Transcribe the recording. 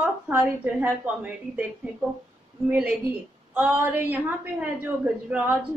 सारी जो है कॉमेडी देखने को मिलेगी। और यहाँ पे है जो गजराज।